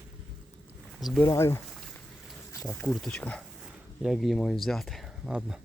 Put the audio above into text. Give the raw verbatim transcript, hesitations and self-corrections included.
Збираю. Так, курточка. Як її маю взяти? Ладно.